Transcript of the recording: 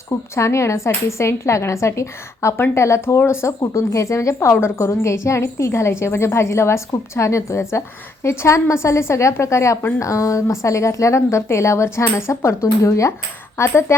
खूप छान येण्यासाठी, सेंट लागण्यासाठी आपण त्याला थोडंसं कुटून घ्यायचं, म्हणजे पावडर करून घ्यायची आणि ती घालायची, म्हणजे भाजीला वास खूप छान येतो याचा. हे छान मसाले सगळ्या प्रकारे आपण मसाले घातल्यानंतर तेलावर छान असं परतून घेऊया. आता त्या